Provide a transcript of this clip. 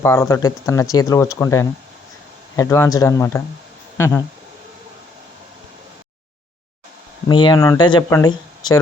పారతోటి ఎత్తుతున్న చేతులు వచ్చుకుంటాయని అడ్వాన్స్డ్ అనమాట. మీ ఏమైనా ఉంటే చెప్పండి.